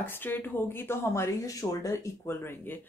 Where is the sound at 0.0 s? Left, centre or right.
Left.